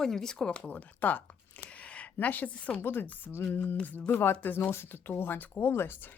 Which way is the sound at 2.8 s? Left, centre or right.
Left.